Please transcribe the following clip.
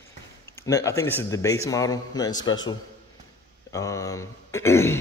I think this is the base model, nothing special.